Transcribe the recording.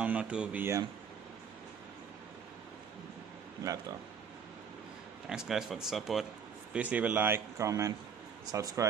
702VM laptop. Thanks guys for the support. Please leave a like, comment, subscribe.